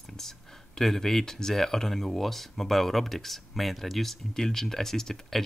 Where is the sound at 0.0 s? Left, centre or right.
Centre.